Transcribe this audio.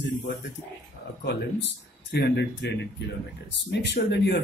in both the columns 300 300 kilometers. Make sure that you are